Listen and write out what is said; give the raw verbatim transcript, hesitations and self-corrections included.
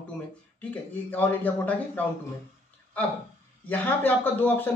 To में, ठीक है, ये all India quota के राउंड टू में। अब यहाँ पे आपका दो ऑप्शन।